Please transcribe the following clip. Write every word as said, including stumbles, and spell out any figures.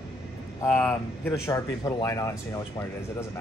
Um, get a Sharpie and put a line on it so you know which one it is. It doesn't matter.